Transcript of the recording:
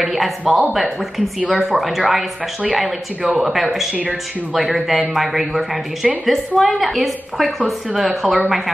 As well, but with concealer for under eye especially, I like to go about a shade or two lighter than my regular foundation. This one is quite close to the color of my